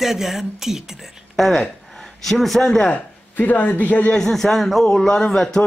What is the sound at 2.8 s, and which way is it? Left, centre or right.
Speech, left.